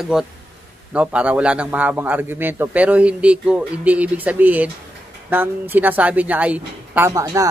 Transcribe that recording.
No, para wala nang mahabang argumento. Pero hindi ibig sabihin nang sinasabi niya ay tama na.